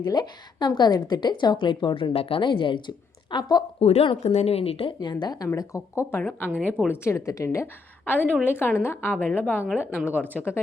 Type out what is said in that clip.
നമുക്കതെടുത്തിട്ട് chocolate powder ഉണ്ടാക്കാമെന്ന് വിചാരിച്ചു. അപ്പോൾ കുരു ഉണക്കുന്നതിന് വേണ്ടിയിട്ട് ഞാൻ എന്താ നമ്മുടെ കൊക്കോ പഴം അങ്ങനെ പൊളിച്ചെടുത്തിട്ടുണ്ട്. അതിന്റെ ഉള്ളിൽ കാണുന്ന ആ വെള്ള ഭാഗങ്ങൾ നമ്മൾ കുറച്ചൊക്കെ.